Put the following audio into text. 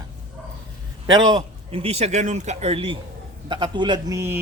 Pero hindi siya ganun ka-early. Katulad ni